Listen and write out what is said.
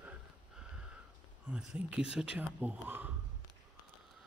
I think it's a chapel.